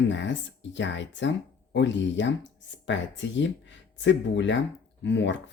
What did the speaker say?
Майонез, яйця, олія, спеції, цибуля, морква.